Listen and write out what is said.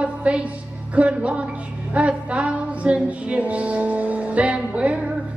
Face could launch 1,000 ships, then where